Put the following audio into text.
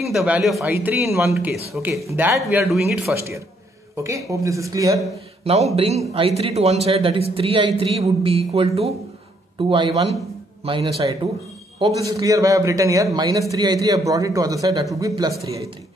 The value of I3 in one case, okay, that we are doing it first here. Okay, hope this is clear. Now bring I3 to one side, that is 3I3 would be equal to 2I1 minus I2. Hope this is clear why I have written here minus 3I3, I brought it to other side, that would be plus 3I3.